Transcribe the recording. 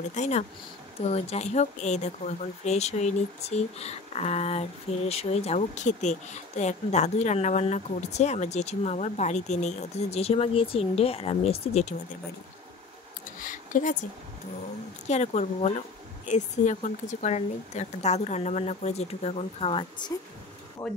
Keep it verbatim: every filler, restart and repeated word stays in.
তাই না? তো যাই হোক, এই দেখো এখন ফ্রেশ হয়ে নিচ্ছি, আর ফ্রেশ হয়ে যাবো খেতে। তো এখন দাদুই রান্নাবান্না করছে, আমার জেঠিমা আবার বাড়িতে নেই, অথচ জেঠিমা গিয়েছে ইন্ডিয়া আর আমি এসেছি জেঠিমাদের বাড়ি, ঠিক আছে? তো কী আর করবো বলো, এসছি যখন কিছু করার নেই। তো একটা দাদু রান্নাবান্না করে জেঠুকে এখন খাওয়াচ্ছে। ও।